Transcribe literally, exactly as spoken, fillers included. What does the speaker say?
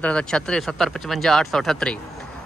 چھتری ستر پچونجا اٹھ سو اٹھتری۔